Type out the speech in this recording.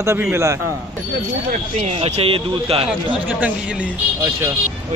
अभी मिला है। हाँ, इसमें दूध रखते हैं। अच्छा, ये दूध का है, दूध की टंकी के लिए। अच्छा।